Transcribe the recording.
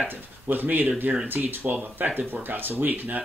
With me, they're guaranteed 12 effective workouts a week, not